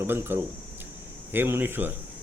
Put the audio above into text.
પ્રબંધ કરવું. હે મુનીશ્વર!